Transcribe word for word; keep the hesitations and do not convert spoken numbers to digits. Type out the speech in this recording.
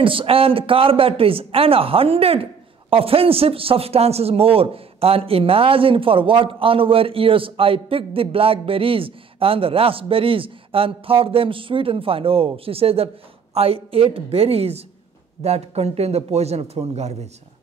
And car batteries and a hundred offensive substances more. And imagine for what unaware years I picked the blackberries and the raspberries and thought them sweet and fine. Oh, she says that I ate berries that contain the poison of thrown garbage.